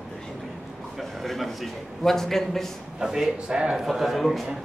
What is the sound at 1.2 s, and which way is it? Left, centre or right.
A man's voice, centre.